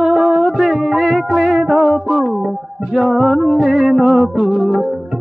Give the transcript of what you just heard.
দেখলে না তো, জানলে না তো।